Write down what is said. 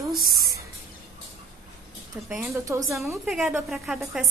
Tá vendo? Eu tô usando um pregador pra cada peça.